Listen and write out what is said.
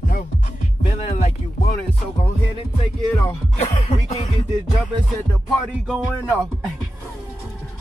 No, feeling like you want it, so go ahead and take it off. We can get this jumpin', set the party going off.